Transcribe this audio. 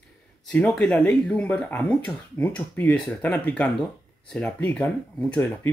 Sino que la ley Lumber a muchos, muchos pibes se la están aplicando, se la aplican, muchos de los pibes.